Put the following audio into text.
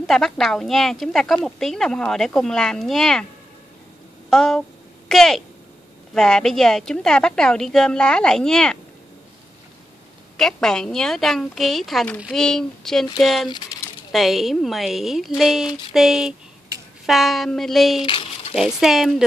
Ta bắt đầu nha. Chúng ta có 1 tiếng đồng hồ để cùng làm nha. Ok. Và bây giờ chúng ta bắt đầu đi gom lá lại nha. Các bạn nhớ đăng ký thành viên trên kênh Tỉ Mỉ Li Ti Family để xem được.